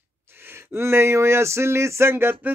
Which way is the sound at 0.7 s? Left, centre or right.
Right.